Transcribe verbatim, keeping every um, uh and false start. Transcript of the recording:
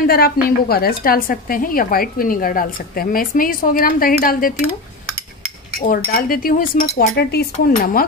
अंदर आप नींबू का रस डाल सकते हैं या वाइट विनेगर डाल सकते हैं। मैं इसमें ही सौ ग्राम दही डाल देती हूँ और डाल देती हूँ इसमें क्वार्टर टी स्पून नमक।